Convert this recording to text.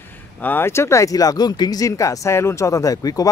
Đấy, trước này thì là gương kính zin cả xe luôn cho toàn thể quý cô bác.